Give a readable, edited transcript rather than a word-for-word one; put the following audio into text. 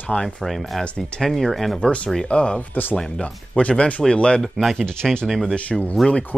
Time frame as the 10-year anniversary of the Slam Dunk, which eventually led Nike to change the name of this shoe really quickly.